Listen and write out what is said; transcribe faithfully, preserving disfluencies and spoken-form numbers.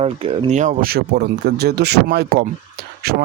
নিয়ে অবশ্যই পড়ুন, যেহেতু সময় কম, সময়।